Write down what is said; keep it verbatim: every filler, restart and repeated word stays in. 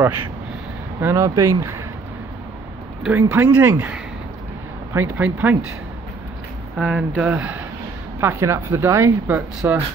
Brush. And I've been doing painting. Paint, paint, paint. And uh, packing up for the day, but uh,